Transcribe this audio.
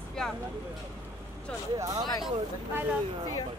Yeah. Chalo. Bye. Bye, love. See you.